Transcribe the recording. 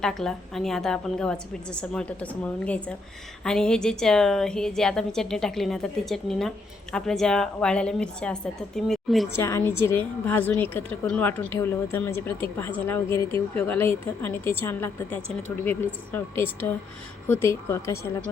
टाकला आणि आता आपण गव्हाचं पीठ जसं मळतो तसं मळून घ्यायचं. आणि हे जे आता मी चटणी टाकली ना, तर ती चटणी ना आपल्या ज्या वाळलेल्या मिरच्या असतात, तर ती मिरच्या आणि जिरे भाजून एकत्र करून वाटून ठेवलं होतं. म्हणजे प्रत्येक भाज्याला वगैरे ते उपयोगाला येतं आणि ते छान लागतं. त्याच्याने थोडी वेगळीच टेस्ट होते कशाला पण.